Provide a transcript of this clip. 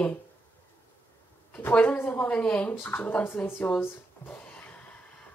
Que coisa mais inconveniente. Deixa eu botar no silencioso.